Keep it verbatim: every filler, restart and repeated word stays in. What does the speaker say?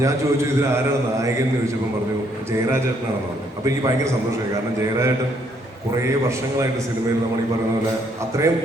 ഞാൻ ചോദിച്ചു, ഇതിൽ ആരാണ് നായകൻ എന്ന് ചോദിച്ചപ്പോൾ പറഞ്ഞു ജയരാജേട്ടനാണെന്ന് പറഞ്ഞു. അപ്പോൾ എനിക്ക് ഭയങ്കര സന്തോഷമായി. കാരണം ജയരാജേട്ടൻ കുറേ വർഷങ്ങളായിട്ട് സിനിമയിൽ നമ്മൾ ഈ പറയുന്ന പോലെ അത്രയും.